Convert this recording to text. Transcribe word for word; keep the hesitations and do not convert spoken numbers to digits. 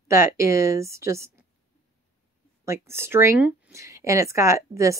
that is just like string, and it's got this